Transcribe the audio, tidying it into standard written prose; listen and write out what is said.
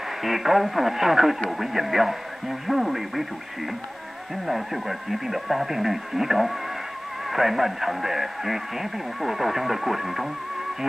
以高度青稞酒为饮料，以肉类为主食，心脑血管疾病的发病率极高。在漫长的与疾病作斗争的过程中，肌。